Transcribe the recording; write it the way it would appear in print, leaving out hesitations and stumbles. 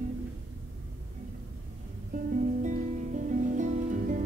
(no speech)